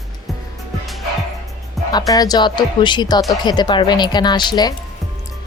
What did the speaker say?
আপনারা যত খুশি তত খেতে পারবেন এখানে আসলে।